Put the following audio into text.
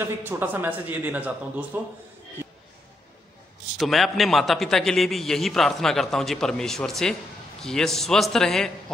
एक छोटा सा मैसेज ये देना चाहता हूँ दोस्तों, तो मैं अपने माता पिता के लिए भी यही प्रार्थना करता हूँ जी परमेश्वर से कि ये स्वस्थ रहें।